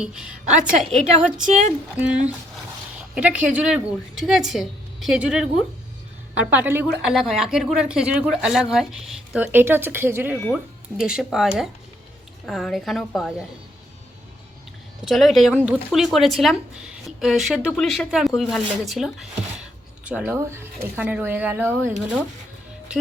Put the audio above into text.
আচ্ছা, এটা হচ্ছে এটা খেজুরের গুড়, ঠিক আছে? খেজুরের গুড় আর পাটালি গুড় আলাদা হয়, আখের গুড় আর খেজুরের গুড় আলাদা হয়। তো এটা হচ্ছে খেজুরের গুড়, দেশে পাওয়া যায় আর এখানেও পাওয়া যায়। তো চলো, এটা যখন দুধ পুলি করেছিলাম, সেদ্ধ পুলির সাথে আমার খুবই ভালো লেগেছিলো। চলো, এখানে রয়ে গেল এগুলো। ঠিক।